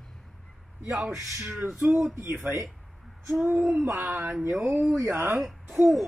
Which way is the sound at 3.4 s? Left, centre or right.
Right.